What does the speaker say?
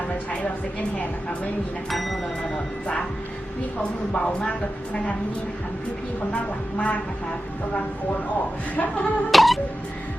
มาใช้แบบ second hand นะคะ ไม่มีนะคะ no no no no จ้ะพี่เขามือเบามากแล้วพนักงานที่นี่นะคะ พี่ๆเขาน่ารักมากนะคะกำลังโกนออก